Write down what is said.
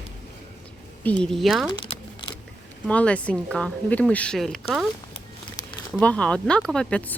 Пір'я, малесенька вірмишелька, вага однакова.